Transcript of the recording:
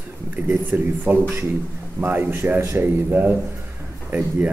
Egy egyszerű falusi május elsejével egy ilyen.